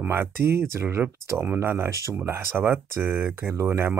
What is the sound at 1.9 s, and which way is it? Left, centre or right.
Speech, right.